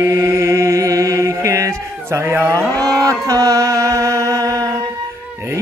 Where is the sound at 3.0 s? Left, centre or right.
Right.